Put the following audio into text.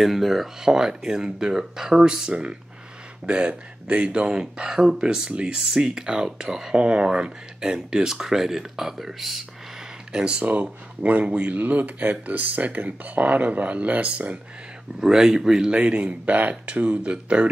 In their heart, in their person, that they don't purposely seek out to harm and discredit others. And so when we look at the second part of our lesson, relating back to the